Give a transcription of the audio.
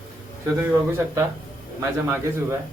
So तुम्ही बघू शकता, माझ्या मागेच उभा आहे.